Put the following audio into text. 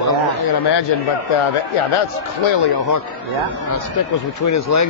I can imagine, but that's clearly a hook. Yeah. Stick was between his legs.